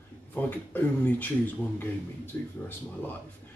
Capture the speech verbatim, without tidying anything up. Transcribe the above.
If I could only choose one game meat to eat for the rest of my life,